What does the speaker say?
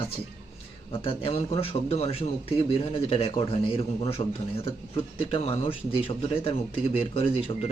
আছে। অর্থাৎ এমন কোনো শব্দ মানুষের মুখ থেকে বের হয় না যেটা রেকর্ড হয় না, এরকম কোনো শব্দ নেই। অর্থাৎ প্রত্যেকটা মানুষ যেই শব্দটাই তার মুখ থেকে বের করে, যেই শব্দটা।